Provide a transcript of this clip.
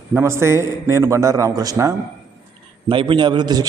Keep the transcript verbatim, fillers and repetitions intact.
నమస్తే, నేను బండారు రామకృష్ణ, నైపుణ్యాభివృద్ధి.